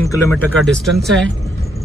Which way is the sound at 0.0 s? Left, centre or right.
Centre.